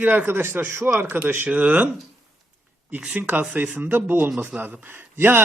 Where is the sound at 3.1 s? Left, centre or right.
Right.